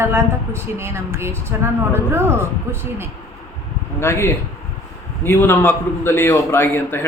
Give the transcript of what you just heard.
ಅಂತ ಖುಷಿನೇ ನಮ್ಗೆ. ಎಷ್ಟು ಜನ ನೋಡಿದ್ರು ಖುಷಿನೇ. ಹಂಗಾಗಿ ನೀವು ನಮ್ಮ ಕುಟುಂಬದಲ್ಲಿ ಒಬ್ಬರಾಗಿ ಅಂತ.